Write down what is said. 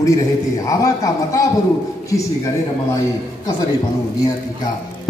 उडिरहेथे हावाका मताबहरू खिसी गरेर मलाई कसरी भनौँ नियतिका।